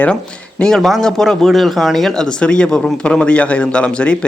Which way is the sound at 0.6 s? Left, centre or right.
Centre.